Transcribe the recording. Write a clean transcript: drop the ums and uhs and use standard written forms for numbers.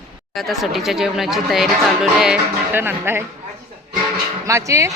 आता सटीच्या जेवणाची तयारी चालू आहे. मटण आणलं आहे. माची.